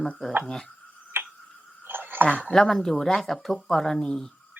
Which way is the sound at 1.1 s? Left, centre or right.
Right.